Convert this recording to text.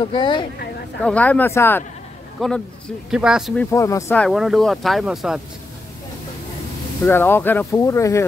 Okay? Go Thai massage. Gonna keep asking me for a massage. Wanna do a Thai massage. We got all kind of food right here.